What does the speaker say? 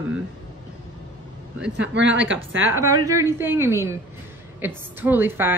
It's not, we're not like upset about it or anything. I mean, it's totally fine.